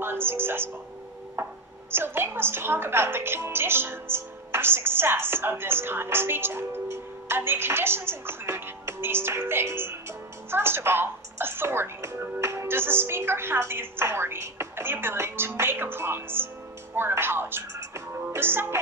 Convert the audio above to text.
Unsuccessful. So linguists talk about the conditions for success of this kind of speech act. And the conditions include these three things. First of all, authority. Does the speaker have the authority and the ability to make a promise or an apology? The second